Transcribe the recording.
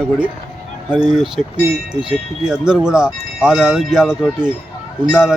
గుడి. మరి ఈ శక్తికి అందరూ కూడా ఆరోగ్యాలతోటి ఉండాలని.